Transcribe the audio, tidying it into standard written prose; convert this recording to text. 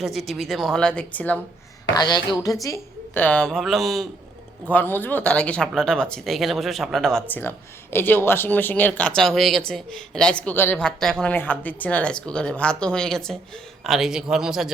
উঠেছি, টিভিতে মহালয়া দেখছিলাম, আগে আগে উঠেছি, তা ভাবলাম ঘর মুছবো, তার আগে শাপলাটা বাছছি, তাই এখানে বসে শাপলাটা বাছছিলাম। এই যে ওয়াশিং মেশিনের কাঁচা হয়ে গেছে, রাইস কুকারের ভাতটা এখন আমি হাত দিচ্ছি না, রাইস কুকারে ভাতও হয়ে গেছে। আর এই যে ঘর মোছার।